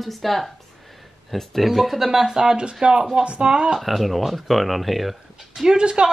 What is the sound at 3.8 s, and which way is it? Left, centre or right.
Speech, centre.